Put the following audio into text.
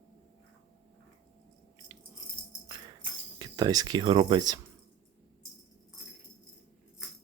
Китайський горобець.